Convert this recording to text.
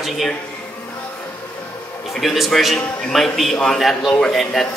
Here. If you're doing this version, you might be on that lower end, that